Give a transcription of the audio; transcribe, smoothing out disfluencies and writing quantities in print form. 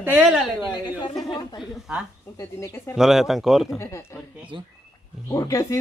Tela le tiene que ser mejor. ¿Ah? Usted tiene que ser No les es tan corta. ¿Por qué? ¿Sí? Porque si